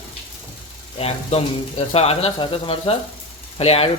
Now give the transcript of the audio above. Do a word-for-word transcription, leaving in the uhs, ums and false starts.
একদম সব আছে না, soya sauce, tomato sauce, খালি অ্যাড।